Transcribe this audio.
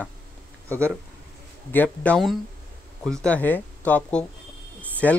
अगर gap down खुलता है तो आपको सेल।